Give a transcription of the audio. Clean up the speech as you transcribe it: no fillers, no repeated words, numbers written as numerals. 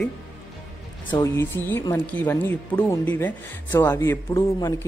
So ECE మనకి ఇవన్నీ ఎప్పుడూ ఉండేవే. సో అవి ఎప్పుడూ మనకి.